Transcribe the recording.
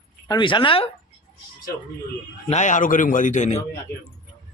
અને વિશાલ ના આવ્યો? ના, એ સારું કર્યું, ઊંઘવા દીધો એને.